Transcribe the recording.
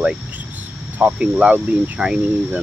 Like talking loudly in Chinese.